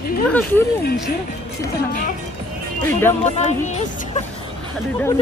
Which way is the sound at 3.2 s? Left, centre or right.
Left.